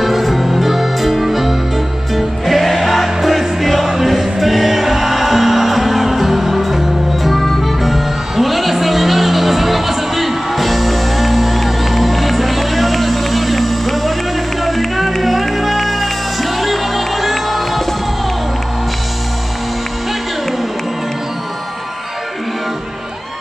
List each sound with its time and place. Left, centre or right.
0.0 s music: centre